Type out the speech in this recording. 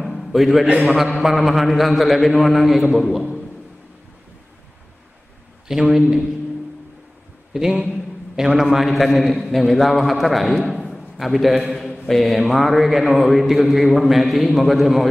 ඔయిత වැඩිය මහත්ඵල මහානිසංස ලැබෙනවා නම් ඒක බොරුවක්. එහෙම වෙන්නේ නැහැ. ඉතින් එහෙමනම් මම හිතන්නේ දැන් වෙලාව 4යි. අපිට මේ මාරය ගැන ඔය ටික කිව්වම ඇති. මොකද.